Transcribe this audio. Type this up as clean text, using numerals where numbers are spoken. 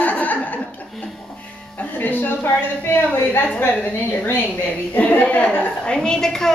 Official part of the family. That's better than any ring, baby. It is. I made the cut.